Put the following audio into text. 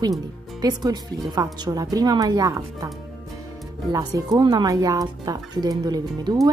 Quindi pesco il filo, faccio la prima maglia alta, la seconda maglia alta chiudendo le prime due.